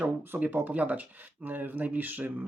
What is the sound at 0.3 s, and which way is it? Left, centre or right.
Speech, right.